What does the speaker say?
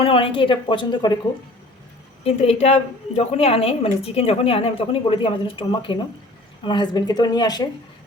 মানে অনেকে এটা পছন্দ করে খুব, কিন্তু এটা যখনই আনে, মানে চিকেন যখনই আনে, আমি তখনই বলে দিই আমার জন্য স্টমাক কেনো। আমার হাজব্যান্ডকে তো নিয়ে আসে।